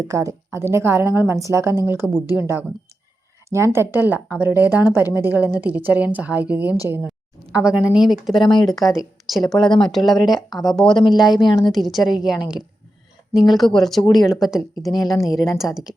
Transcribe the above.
എടുക്കാതെ അതിൻ്റെ കാരണങ്ങൾ മനസ്സിലാക്കാൻ നിങ്ങൾക്ക് ബുദ്ധിയുണ്ടാകുന്നു. ഞാൻ തെറ്റല്ല, അവരുടേതാണ് പരിമിതികൾ എന്ന് തിരിച്ചറിയാൻ സഹായിക്കുകയും ചെയ്യുന്നു. അവഗണനയെ വ്യക്തിപരമായി എടുക്കാതെ ചിലപ്പോൾ അത് മറ്റുള്ളവരുടെ അവബോധമില്ലായ്മയാണെന്ന് തിരിച്ചറിയുകയാണെങ്കിൽ നിങ്ങൾക്ക് കുറച്ചുകൂടി എളുപ്പത്തിൽ ഇതിനെയെല്ലാം നേരിടാൻ സാധിക്കും.